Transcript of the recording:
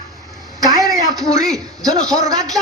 काय रे या पुरी जणू स्वर्गातल्या.